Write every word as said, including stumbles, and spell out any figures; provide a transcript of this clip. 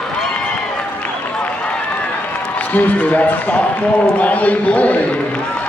Excuse me, that's sophomore Riley Blade.